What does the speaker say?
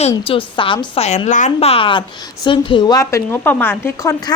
1.3 แสนล้านบาท ซึ่งถือว่าเป็นงบประมาณที่ค่อนข้าง